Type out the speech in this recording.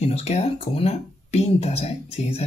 Y nos queda como una pinta, ¿eh? Sí,